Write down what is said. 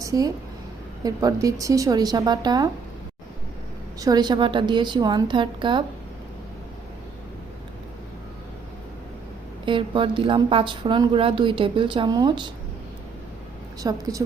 এরপর দিচ্ছি সরিষা বাটা। সরিষা বাটা দিয়েছি 1/3 কাপ। এরপর দিলাম পাঁচফোড়ন গুঁড়া 2 টেবিল চামচ। সব কিছু।